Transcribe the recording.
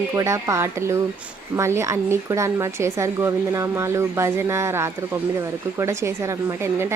కూడా పాటలు మళ్ళీ అన్నీ కూడా అన్నమాట చేశారు. గోవిందనామాలు, భజన రాత్రి 9 వరకు కూడా చేశారనమాట. ఎందుకంటే.